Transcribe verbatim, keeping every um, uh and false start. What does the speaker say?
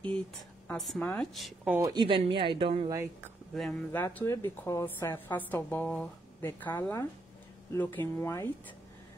Eat as much, or even me, I don't like them that way because uh, first of all, the color looking white.